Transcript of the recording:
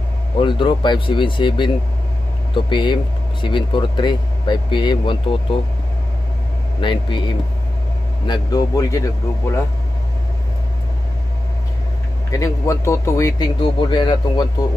All draw 577 2 PM, 743 5 PM, 122 9 PM. Nagdouble gyud, nagdouble ha. Kaning 122 waiting double ba na tong 12.